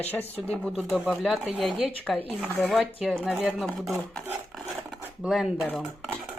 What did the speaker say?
Зараз сюди буду додавати яєчка і збивати, мабуть, буду блендером.